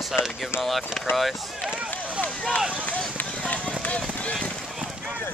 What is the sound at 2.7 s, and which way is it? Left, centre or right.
Speech, left.